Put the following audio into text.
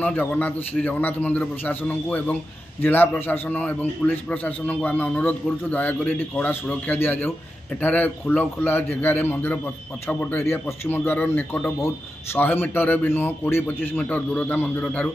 ଜଗନ୍ନାଥ ଶ୍ରୀ ଜଗନ୍ନାଥ ମନ୍ଦିର ପ୍ରଶାସନକୁ ଏବଂ ଜିଲ୍ଲା ପ୍ରଶାସନ ଏବଂ ପୁଲିସ ପ୍ରଶାସନକୁ ଆମେ ଅନୁରୋଧ କରୁଛୁ, ଦୟାକରି ଏଠି କଡ଼ା ସୁରକ୍ଷା ଦିଆଯାଉ। ଏଠାରେ ଖୋଲା ଖୋଲା ଜାଗାରେ ମନ୍ଦିର ପଛପଟ ଏରିଆ, ପଶ୍ଚିମ ଦ୍ୱାର ନିକଟ ବହୁତ 100 ମିଟର ବି ନୁହଁ, 20-25 ମିଟର ଦୂରତା ମନ୍ଦିର ଠାରୁ।